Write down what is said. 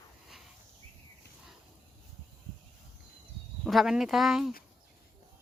উঠাবেন নি তাই?